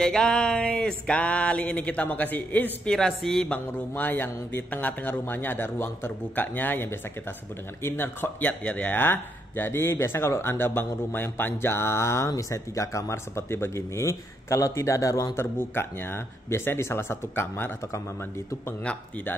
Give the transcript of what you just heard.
Oke guys, kali ini kita mau kasih inspirasi bangun rumah yang di tengah-tengah rumahnya ada ruang terbukanya yang biasa kita sebut dengan inner courtyard ya. Jadi biasanya kalau Anda bangun rumah yang panjang, misalnya 3 kamar seperti begini, kalau tidak ada ruang terbukanya, biasanya di salah satu kamar atau kamar mandi itu pengap, tidak.